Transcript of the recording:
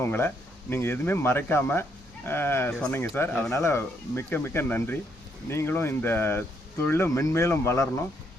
உங்களை நீங்கள் எதுவுமே மறைக்காமல் சொன்னீங்க சார். அதனால் மிக்க மிக்க நன்றி. நீங்களும் இந்த தொழிலை மென்மேலும் வளரணும்.